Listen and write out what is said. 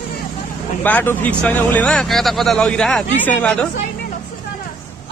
बाटो फिक्स छैन उलेमा, कता कता लगिरह, फिक्स छैन बाटो।